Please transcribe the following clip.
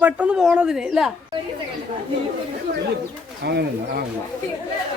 പെട്ടെന്ന് പോണതിന് ഇല്ല. അങ്ങനെ.